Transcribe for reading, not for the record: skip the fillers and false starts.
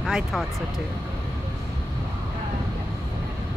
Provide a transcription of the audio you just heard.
I thought so too.